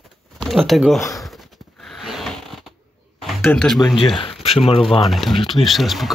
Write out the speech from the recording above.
Dlatego ten też będzie przemalowany. Także tu jeszcze raz pokażę.